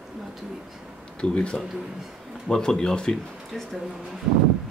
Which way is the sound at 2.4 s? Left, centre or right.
Centre.